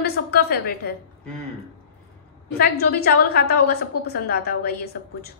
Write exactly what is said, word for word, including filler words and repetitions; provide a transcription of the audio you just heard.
में सबका फेवरेट है। हम्म। इनफैक्ट जो भी चावल खाता होगा सबको पसंद आता होगा ये सब कुछ।